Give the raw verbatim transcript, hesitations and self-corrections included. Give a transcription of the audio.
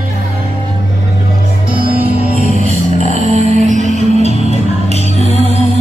If I can.